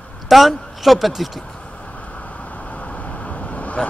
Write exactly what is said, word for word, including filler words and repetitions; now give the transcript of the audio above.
Tan sopet tiftik.